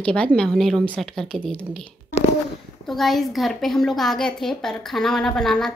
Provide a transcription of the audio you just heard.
के बाद मैं उन्हें रूम सेट करके दे दूँगी। तो गाइस घर पे हम लोग आ गए थे, पर खाना वाना बनाना।